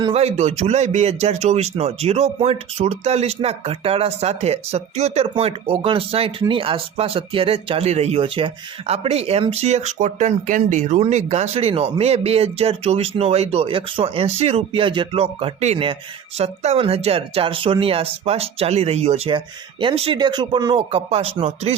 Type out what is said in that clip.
વાયદો જુલાઈ 2024નો 0.47ના ઘટાડા સાથે 77.59ની આસપાસ અત્યારે ચાલી રહ્યો છે. આપણી MCX cotton candy રૂની ગાંસડીનો મે 2024નો વાયદો 180 રૂપિયા જેટલો ઘટીને 57,400ની આસપાસ ચાલી રહ્યો છે. એનસીડેક્સ ઉપરનો કપાસનો 30.